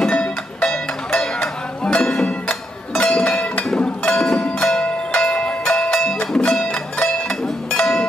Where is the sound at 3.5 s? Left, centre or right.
Left.